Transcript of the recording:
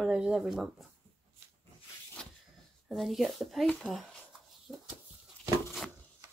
Of those every month. And then you get the paper.